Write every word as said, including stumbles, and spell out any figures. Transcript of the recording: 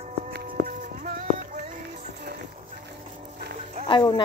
I will now.